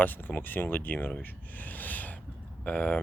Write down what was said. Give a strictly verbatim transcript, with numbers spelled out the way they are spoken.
Власенко Максим Владимирович. Е,